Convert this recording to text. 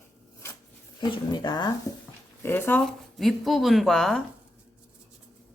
해줍니다. 그래서 윗부분과